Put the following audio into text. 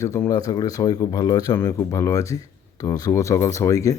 তোমরা আশা করি সবাই খুব ভালো আছো, আমিও খুব ভালো আছি। তো শুভ সকাল সবাইকে।